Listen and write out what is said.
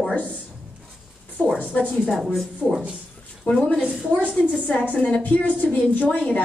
Force, let's use that word, force. When a woman is forced into sex and then appears to be enjoying it.